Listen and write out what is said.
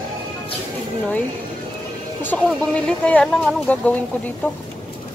Ignoy. Gusto kong bumili kaya lang anong gagawin ko dito?